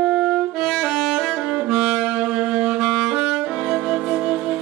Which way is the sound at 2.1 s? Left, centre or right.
Centre.